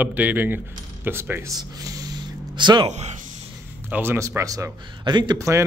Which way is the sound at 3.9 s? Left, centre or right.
Right.